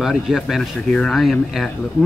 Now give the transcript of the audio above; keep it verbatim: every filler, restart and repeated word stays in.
Everybody, Jeff Bannister here. I am at La.